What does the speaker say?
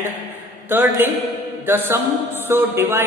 Thirdly, the sum so divided.